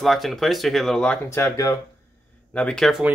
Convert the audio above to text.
Locked into place, so you hear a little locking tab go. Now be careful when